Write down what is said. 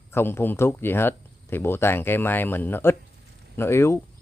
Không phun thuốc gì hết thì bộ tàn cây mai mình nó ít, nó yếu.